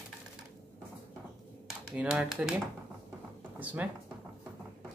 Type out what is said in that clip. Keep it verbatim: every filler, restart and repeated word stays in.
इनो add करिए इसमें।